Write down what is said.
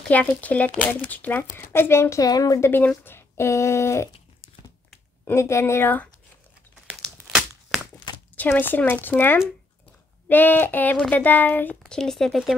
Kıyafet kirletmiyorum çünkü ben. Burası benim kilerim. Burada benim ne denir o? Çamaşır makinem. Ve burada da kirli sepetim.